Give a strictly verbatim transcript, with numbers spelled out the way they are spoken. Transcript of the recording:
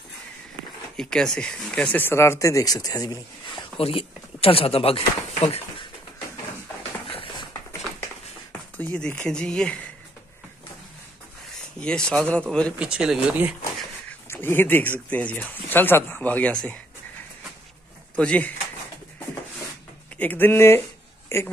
ये कैसे कैसे शरारतें देख सकते हैं जी भी नहीं। और ये चल साधना भाग भाग। तो ये देखें जी, ये ये साधना तो मेरे पीछे लगी हो रही है, ये देख सकते हैं जी। चल साधना भाग यहाँ से। तो जी एक दिन ने एक।